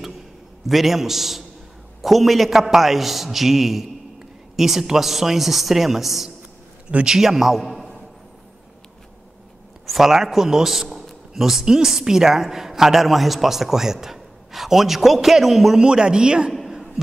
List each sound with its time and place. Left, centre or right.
0.7 s a man's voice: centre
9.8 s a man's voice: centre
15.8 s a man's voice: centre
16.5 s a sound: centre